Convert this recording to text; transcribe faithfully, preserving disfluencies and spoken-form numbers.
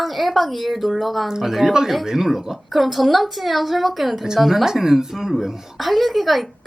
일 박 이 일 놀러 간 아, 근데 일 박 이 일 왜 놀러 가? 그럼 전 남친이랑 술 먹기는 된다는 말? 전 남친은 술을 왜 먹어? 할 얘기가.